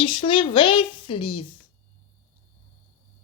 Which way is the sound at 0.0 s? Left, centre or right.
Centre.